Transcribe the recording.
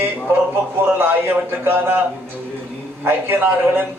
பொறுப்புக்கூறல் ஆகியவற்றுக்கான ஐக்கிய நாடுகளின்.